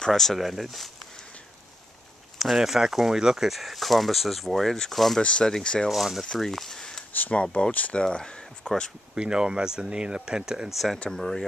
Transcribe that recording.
Unprecedented. And in fact, when we look at Columbus's voyage, Columbus setting sail on the three small boats, of course, we know them as the Nina, Pinta, and Santa Maria.